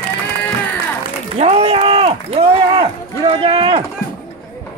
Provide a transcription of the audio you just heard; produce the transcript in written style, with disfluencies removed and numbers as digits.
ようやようやひろちゃん。